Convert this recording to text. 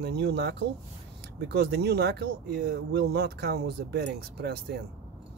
The new knuckle, because the new knuckle will not come with the bearings pressed in.